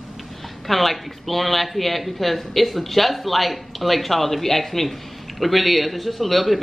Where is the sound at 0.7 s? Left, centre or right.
Centre.